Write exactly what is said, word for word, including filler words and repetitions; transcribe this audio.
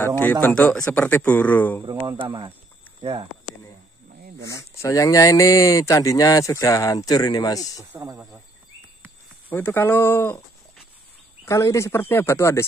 Dibentuk seperti burung. Burung onta, Mas. Ya. Ini. Sayangnya ini candinya sudah hancur ini, Mas. Besar, Mas, Mas, Mas. Oh, itu kalau kalau ini sepertinya batu andesit.